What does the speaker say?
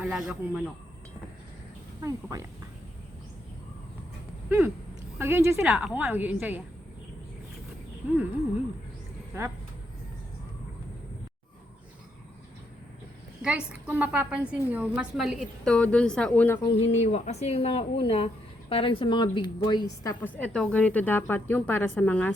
Alaga kong manok. Ay ko kaya. Mag-enjoy sila. Ako nga mag-enjoy eh. Sarap. Guys, kung mapapansin nyo, mas maliit to dun sa una kong hiniwa. Kasi yung mga una, parang sa mga big boys. Tapos ito, ganito dapat yung para sa mga